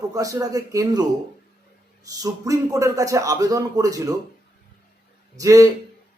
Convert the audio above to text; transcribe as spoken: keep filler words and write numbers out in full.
প্রকাশের আগে কেন্দ্র সুপ্রিম কোর্টের কাছে আবেদন করেছিল যে।